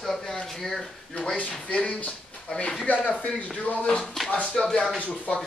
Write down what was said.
Stuff down here, you're wasting fittings. I mean, if you got enough fittings to do all this, I stub down this with fucking.